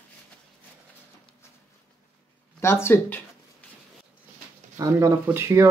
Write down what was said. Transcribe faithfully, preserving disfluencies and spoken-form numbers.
That's it. I'm gonna put here.